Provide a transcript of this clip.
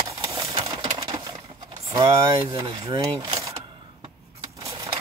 Fries and a drink.